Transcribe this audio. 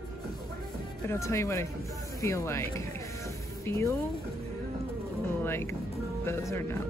But I'll tell you what I feel like. I feel like those are not